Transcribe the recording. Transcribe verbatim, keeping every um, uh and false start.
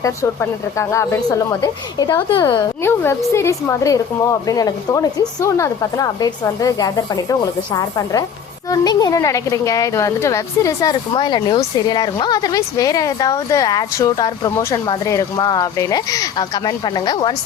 Shoot பண்ணிட்டு இருக்காங்க அப்படின்னு சொல்லும்போது ஏதாவது new web series மாதிரி இருக்குமோ அப்படின்னு எனக்கு தோணுச்சு. ஸோ நான் அதை பற்றின அப்டேட்ஸ் வந்து கேதர் பண்ணிட்டு உங்களுக்கு ஷேர் பண்ணுறேன். ஸோ நீங்கள் என்ன நினைக்கிறீங்க? இது வந்துட்டு வெப் சீரிஸாக இருக்குமா, இல்லை நியூஸ் சீரியலாக இருக்குமா, அதர்வைஸ் வேறு ஏதாவது ad shoot R promotion மாதிரி இருக்குமா அப்படின்னு கமெண்ட் பண்ணுங்கள். ஒன்ஸ்.